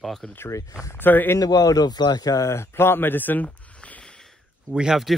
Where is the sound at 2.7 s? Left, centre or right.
Left.